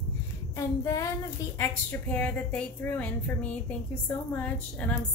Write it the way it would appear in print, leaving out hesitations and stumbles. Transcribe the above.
And then the extra pair that they threw in for me. Thank you so much. And I'm